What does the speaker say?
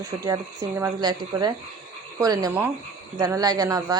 মটরশুঁটি আর চিংড়ি মাছগুলো একটি করে করে নেবো যেন লাগে না যায়।